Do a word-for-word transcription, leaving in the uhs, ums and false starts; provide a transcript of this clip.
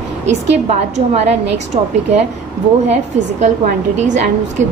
इसके बाद जो हमारा नेक्स्ट टॉपिक है वो है physical quantities and उसके।